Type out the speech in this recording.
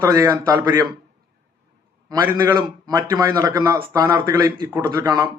ചെയ്യാൻ താല്പര്യം. മരുന്നുകളും മറ്റുമായി നടക്കുന്ന സ്ഥാനാർത്ഥികളെയും ഇക്കൂട്ടത്തിൽ കാണാം.